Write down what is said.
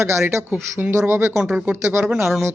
গাড়িটা খুব সুন্দরভাবে কন্ট্রোল করতে পারবেন। আরও।